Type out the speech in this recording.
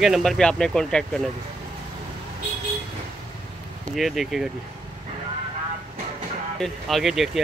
के नंबर पे आपने कांटेक्ट करना जी। ये देखिएगा जी, आगे देखते हैं।